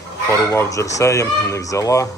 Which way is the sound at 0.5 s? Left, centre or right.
Centre.